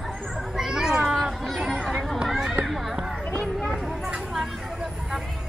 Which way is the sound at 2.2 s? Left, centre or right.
Centre.